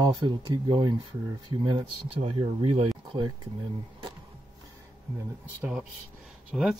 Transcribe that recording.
Off, it'll keep going for a few minutes until I hear a relay click, and then it stops. So that's